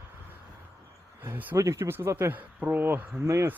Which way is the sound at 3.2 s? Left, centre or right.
Right.